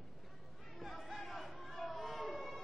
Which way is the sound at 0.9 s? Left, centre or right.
Centre.